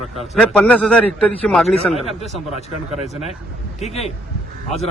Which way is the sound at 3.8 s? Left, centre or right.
Centre.